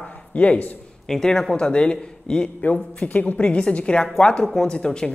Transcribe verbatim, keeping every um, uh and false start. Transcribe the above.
E é isso. Entrei na conta dele e eu fiquei com preguiça de criar quatro contas, então tinha que